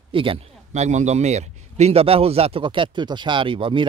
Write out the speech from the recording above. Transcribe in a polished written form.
Igen, megmondom miért. Linda, behozzátok a kettőt a Sárival. Mire?